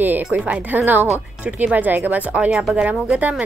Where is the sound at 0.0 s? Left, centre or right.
Right.